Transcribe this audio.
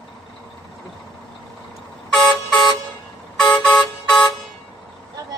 (no speech)